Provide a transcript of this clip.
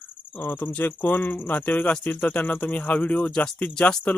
तुमचे कोण नातेवाईक असतील तर त्यांना तुम्ही हा व्हिडिओ जास्तीत जास्त.